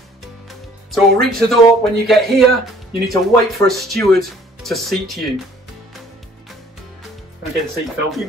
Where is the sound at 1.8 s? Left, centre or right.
Centre.